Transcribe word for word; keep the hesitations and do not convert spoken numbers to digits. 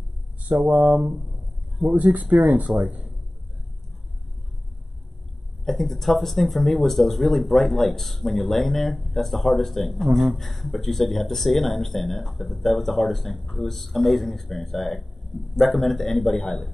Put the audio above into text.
So, um, what was the experience like? I think the toughest thing for me was those really bright lights when you're laying there. That's the hardest thing. Mm-hmm. But you said you have to see, and I understand that. But that was the hardest thing. It was an amazing experience. I recommend it to anybody highly.